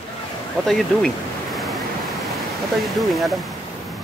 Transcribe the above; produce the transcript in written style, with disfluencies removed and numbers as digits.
What are you doing? What are you doing, Adam?